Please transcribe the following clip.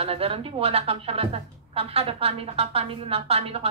ነገር እንዲ ወላ ከም ሕብረተሰብ፣ ከም ሓደ ፋሚሊ፣ ካብ ፋሚሊ ናብ ፋሚሊ።